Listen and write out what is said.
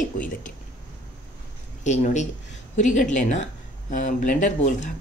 ಇದಕ್ಕೆ. ಈಗ ನೋಡಿ, ಹುರಿಗಡಲೆನ ಬ್ಲೆಂಡರ್ ಬೌಲ್ಗೆ.